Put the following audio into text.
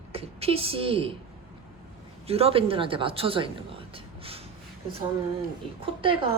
그 핏이 유럽인들한테 맞춰져 있는 것 같아요. 그래서 저는 이 콧대가